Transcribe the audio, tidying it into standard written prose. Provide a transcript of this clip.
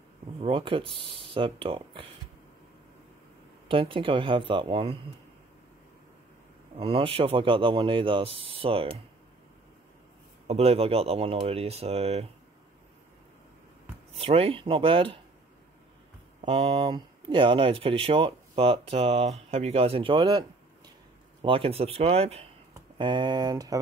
Rocket Zapdok. Don't think I have that one. I'm not sure if I got that one either, so I believe I got that one already, so 3, not bad. Yeah, I know it's pretty short, but hope you guys enjoyed it. Like and subscribe, and have